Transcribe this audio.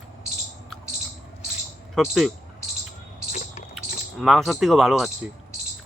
সত্যি মাংসের থেকেও ভালো খাচ্ছি।